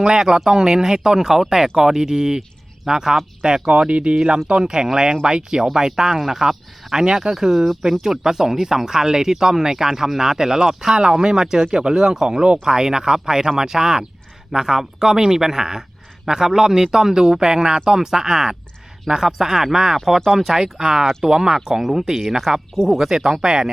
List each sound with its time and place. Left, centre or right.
0.0 s speech: right
3.7 s speech: right
7.3 s a man's voice: centre
21.6 s speech: centre